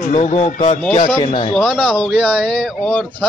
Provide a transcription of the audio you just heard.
लोगों का क्या कहना है। सुहाना हो गया है और।